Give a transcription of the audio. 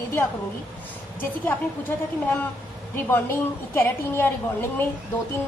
दिया करूँगी। जैसे कि आपने पूछा था कि ma'am rebonding, keratin या रिबॉन्डिंग में 2-3